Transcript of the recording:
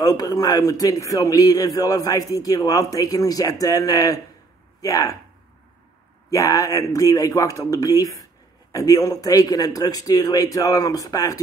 Maar u moet 20 formulieren invullen, 15 keer uw handtekening zetten en ja. Ja, en 3 weken wachten op de brief. En die ondertekenen en terugsturen, weet u wel. En dan bespaart